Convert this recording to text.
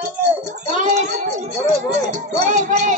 काय?